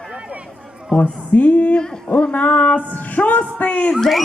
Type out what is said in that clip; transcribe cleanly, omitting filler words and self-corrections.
Посів у нас шостий.